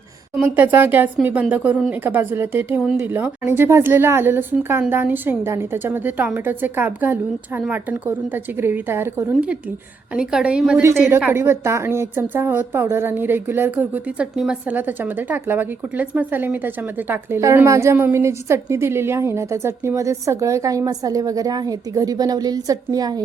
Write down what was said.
मग त्याचा गॅस मी बंद करून एका बाजूला ते ठेवून दिलं आणि जे भाजलेलं आलं, लसूण, कांदा आणि शेंगदाणे, त्याच्यामध्ये टोमॅटोचे काप घालून छान वाटण करून त्याची ग्रेव्ही तयार करून घेतली. आणि कढईमध्ये जिरं, कढीपत्ता आणि एक चमचा हळद पावडर आणि रेग्युलर घरगुती चटणी मसाला त्याच्यामध्ये टाकला. बाकी कुठलेच मसाले मी त्याच्यामध्ये टाकलेले, कारण माझ्या मम्मीने जी चटणी दिलेली आहे ना, त्या चटणीमध्ये सगळे काही मसाले वगैरे आहेत. ती घरी बनवलेली चटणी आहे.